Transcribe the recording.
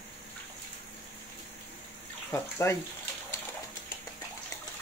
Patay.